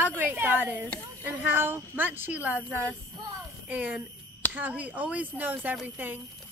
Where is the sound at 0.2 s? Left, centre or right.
Right.